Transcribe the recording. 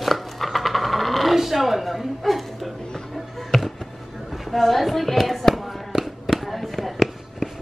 I'm showing them. No, that's like ASMR. That was good.